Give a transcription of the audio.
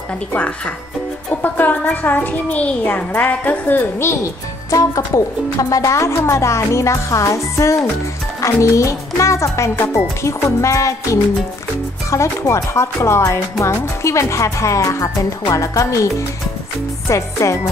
กันดีกว่าค่ะ อุปกรณ์นะคะที่มีอย่างแรกก็คือนี่เจ้ากระปุกธรรมดาธรรมดานี่นะคะ ซึ่งอันนี้น่าจะเป็นกระปุกที่คุณแม่กิน เขาเรียกถั่วทอดกลอยมั้งที่เป็นแพรๆค่ะ เป็นถั่วแล้วก็มี เศษๆเหมือน